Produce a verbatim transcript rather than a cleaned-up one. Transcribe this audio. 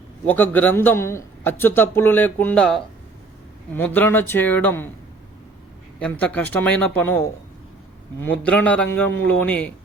ఒక గ్రంథం అచ్చుతప్పులు లేకుండా ముద్రణ చేయడం ఎంత కష్టమైన పనో ముద్రణ రంగంలోని.